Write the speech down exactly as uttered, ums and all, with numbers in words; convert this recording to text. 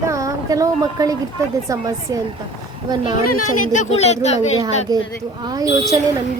ಕೆಲವು ಮಕ್ಕಳಿಗಿರ್ತದೆ ಸಮಸ್ಯೆ ಅಂತ. ಇವನ್ ನಾನು ಚಂದ ಇರಬೇಕಾದ್ರೂ ನನಗೆ ಹಾಗೆ ಇತ್ತು. ಆ ಯೋಚನೆ ನನಗೆ.